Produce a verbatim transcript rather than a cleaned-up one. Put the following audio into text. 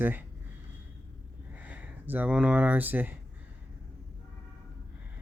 যাব নোৱাৰা হৈছে।